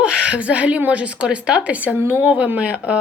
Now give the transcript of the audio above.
Взагалі може скористатися новими